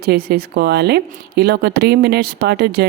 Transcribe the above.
చేసేసుకోవాలి. ఇలా ఒక 3 మినిట్స్ పాటు.